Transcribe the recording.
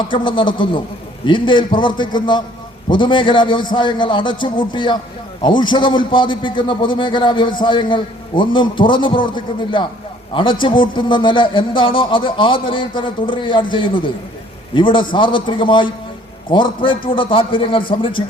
ആക്രമണം നടത്തുന്നു. ഇന്ത്യയിൽ പ്രവർത്തിക്കുന്ന പൊതുമേഖലാ വ്യവസായങ്ങൾ അടച്ചുപൂട്ടിയ ഔഷധം ഉൽപ്പാദിപ്പിക്കുന്ന പൊതുമേഖലാ വ്യവസായങ്ങൾ ഒന്നും തുറന്നു പ്രവർത്തിക്കുന്നില്ല. അടച്ചുപൂട്ടുന്ന നില എന്താണോ അത് ആ നിലയിൽ തന്നെ തുടരുകയാണ് ചെയ്യുന്നത്. ഇവിടെ സാർവത്രികമായി കോർപ്പറേറ്റുകളുടെ താല്പര്യങ്ങൾ സംരക്ഷിക്കുക.